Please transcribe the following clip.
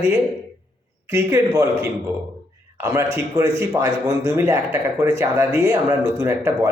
দিয়ে cricket ball কিনবো। আমরা ঠিক করেছি 5 বন্ধু মিলে 1 টাকা করে চাঁদা দিয়ে আমরা নতুন একটা বল।